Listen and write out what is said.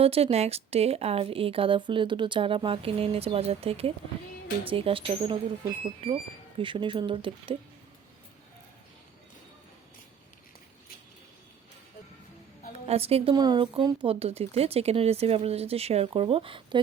হচ্ছে next day. আর এই গাঁদা ফুলের দুটো চারা মা কিনে এনেছে বাজার থেকে। এই যে গাছটাতে নতুন ফুল ফুটলো, ভীষণই সুন্দর দেখতে। আজকে একদম অন্যরকম পদ্ধতিতে চিকেনের রেসিপি আপনাদের সাথে শেয়ার করব। তো।